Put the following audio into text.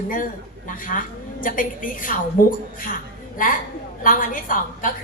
เนอร์นะคะ จะเป็นสีขาวมุกค่ะ และรางวัลที่ 2 ก็คือ